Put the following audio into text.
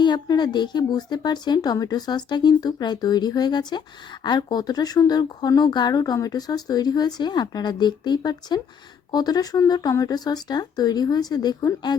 আপনারা দেখে বুঝতে পারছেন টমেটো সসটা কিন্তু প্রায় তৈরি হয়ে গেছে। আর কতটা সুন্দর ঘন গাঢ় টমেটো সস তৈরি হয়েছে আপনারা দেখতেই পাচ্ছেন। কতটা সুন্দর টমেটো সসটা তৈরি হয়েছে দেখুন।